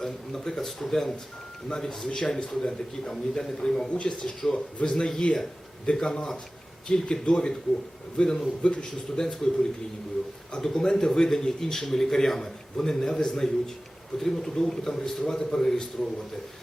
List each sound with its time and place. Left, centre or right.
0.0 s a man's voice: centre
3.8 s speech: left
4.1 s a man's voice: centre
10.5 s a man's voice: centre